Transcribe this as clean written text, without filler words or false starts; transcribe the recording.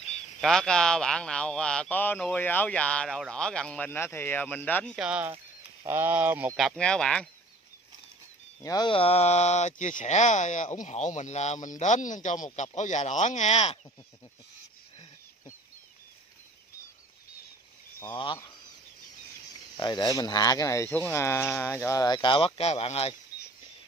Các bạn nào có nuôi áo già đầu đỏ gần mình thì mình đến cho một cặp nha các bạn. Nhớ chia sẻ ủng hộ mình là mình đến cho một cặp áo già đỏ nha. Đó. Đây, để mình hạ cái này xuống cho đại ca bắt các bạn ơi.